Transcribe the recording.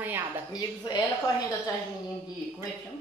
Arranhada. E digo, foi ela correndo atrás de menino de... Como é que chama?